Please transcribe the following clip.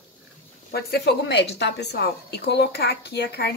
Pode ser fogo médio, tá, pessoal? E colocar aqui a carne.